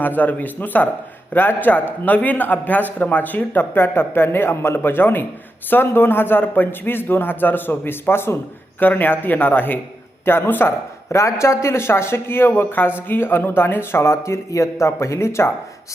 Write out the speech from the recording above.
2020नुसार राज्यात नवीन अभ्यासक्रमाची टप्प्याटप्प्याने अंमलबजावणी सन 2025-2026पासून करण्यात येणार आहे. त्यानुसार राज्यातील शासकीय व खाजगी अनुदानित शाळातील इयत्ता पहिलीच्या.